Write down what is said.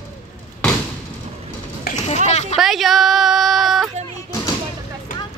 Peugeot!